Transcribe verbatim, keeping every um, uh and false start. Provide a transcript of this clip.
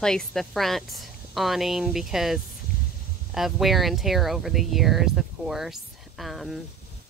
Place the front awning because of wear and tear over the years, of course. Um,